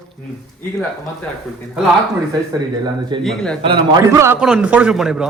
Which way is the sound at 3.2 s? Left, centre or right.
Centre.